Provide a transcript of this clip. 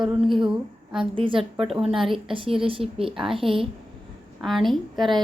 करून घेऊ. अगदी झटपट होणारी अशी रेसिपी आहे आणि करायला.